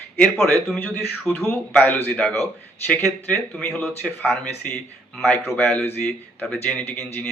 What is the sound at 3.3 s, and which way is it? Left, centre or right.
A man's voice, centre.